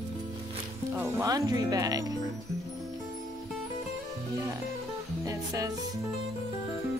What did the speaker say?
A laundry bag. Yeah. And it says